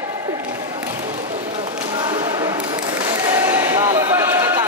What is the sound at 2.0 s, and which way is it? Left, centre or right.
Whip, centre.